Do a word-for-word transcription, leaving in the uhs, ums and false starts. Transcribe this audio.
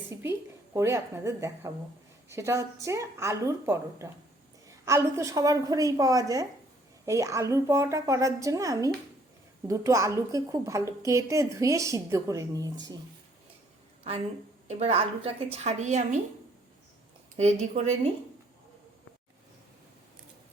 Recipe করে আপনাদের দেখাবো। সেটা হচ্ছে আলুর পরোটা। আলু তো সবার ঘরেই পাওয়া যায়। এই আলুর পরোটা করার জন্য আমি দুটো আলুকে খুব ভালো কেটে ধুয়ে সিদ্ধ করে নিয়েছি। আর এবার আলুটাকে ছাড়িয়ে আমি রেডি করে নিই।